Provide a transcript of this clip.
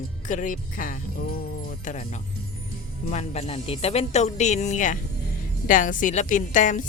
กริบค่ะ โอ้ตระเนาะ มันบานันติตะเวนตกดินค่ะ ดังศิลปินแต้ม